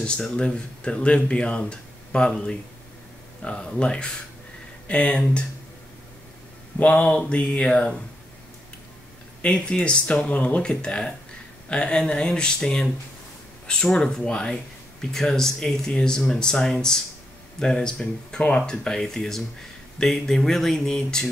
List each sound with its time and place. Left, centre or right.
0.0 s speech: centre
6.8 s speech: left
9.4 s speech: left